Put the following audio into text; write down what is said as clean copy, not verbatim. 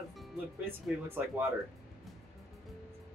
Look, basically looks like water.